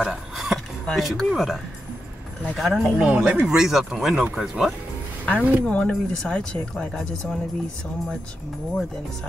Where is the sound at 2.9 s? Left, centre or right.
Centre.